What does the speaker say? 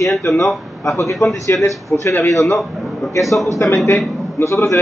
O no, bajo qué condiciones funciona bien o no, porque eso justamente nosotros debemos.